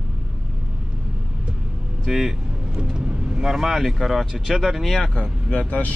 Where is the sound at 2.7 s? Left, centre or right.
Right.